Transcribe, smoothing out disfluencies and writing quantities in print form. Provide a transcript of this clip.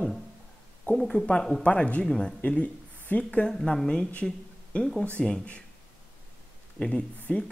Como que o paradigma ele fica na mente inconsciente? Ele fica.